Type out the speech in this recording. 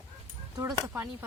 थोडंसं पाणी.